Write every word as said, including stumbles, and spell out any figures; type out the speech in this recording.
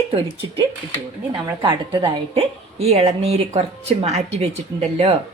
തൊലിച്ചിട്ട് ഇട്ട് കൊടുക്കും. ഇനി നമ്മൾക്ക് അടുത്തതായിട്ട് ഈ ഇളനീര് കുറച്ച് മാറ്റി വെച്ചിട്ടുണ്ടല്ലോ.